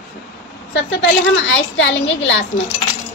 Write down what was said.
सबसे पहले हम आइस डालेंगे गिलास में।